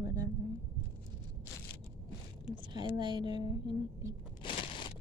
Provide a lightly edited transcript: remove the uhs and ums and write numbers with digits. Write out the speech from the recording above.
Whatever. Just highlighter, anything.